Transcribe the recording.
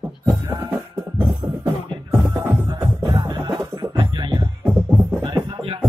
Dan kemudian adalah Kertajaya. Barisan yang